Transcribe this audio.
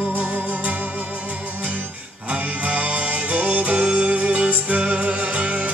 An t-àm dhomh dùsgadh.